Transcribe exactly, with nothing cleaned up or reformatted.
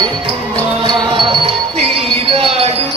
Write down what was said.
நீராடும்.